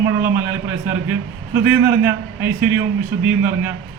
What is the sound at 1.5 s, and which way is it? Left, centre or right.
A man's voice, centre.